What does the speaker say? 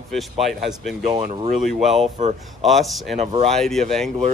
Fishbite has been going really well for us and a variety of anglers.